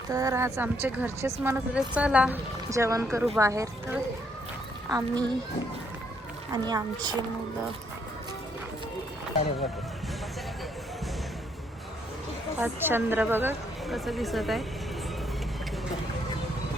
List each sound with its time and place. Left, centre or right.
0.1 s speech: centre
6.5 s speech: centre
12.5 s a woman's voice: centre